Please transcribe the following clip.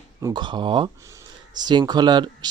ঘ, শৃঙ্খলার।